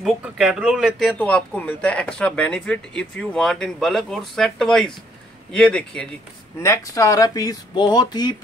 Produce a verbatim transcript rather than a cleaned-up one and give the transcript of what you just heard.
Book catalogue लेते हैं तो आपको मिलता है extra benefit if you want in bulk और सेट वाइज। ये देखिए जी, नेक्स्ट आ रहा पीस बहुत ही।